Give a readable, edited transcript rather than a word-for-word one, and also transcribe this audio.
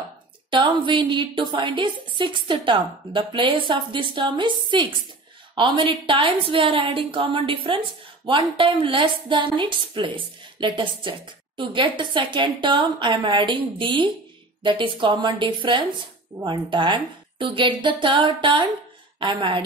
Term we need to find is sixth term. The place of this term is sixth. How many times we are adding common difference? One time less than its place. Let us check. To get the second term, I am adding D, that is common difference, one time. To get the third term, I am adding